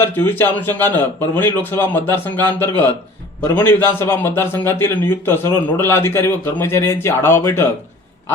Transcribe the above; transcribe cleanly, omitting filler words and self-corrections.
2024च्या अनुषंगानं परभणी लोकसभा मतदारसंघाअंतर्गत परभणी विधानसभा मतदारसंघातील नियुक्त सर्व नोडल अधिकारी व कर्मचारी यांची आढावा बैठक.